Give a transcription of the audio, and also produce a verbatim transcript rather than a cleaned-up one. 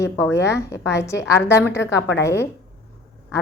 हे पाहूया. हे पाहायचे अर्धा मीटर कापड आहे.